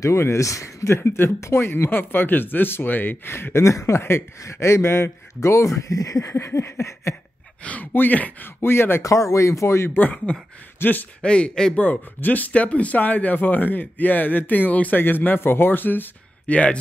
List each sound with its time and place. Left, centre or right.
0.0 s speech: left
5.9 s speech: left
6.3 s speech: left
7.6 s speech: left
8.5 s speech: left
9.0 s speech: left
9.8 s speech: left
11.2 s speech: centre
11.8 s speech: left
16.5 s speech: left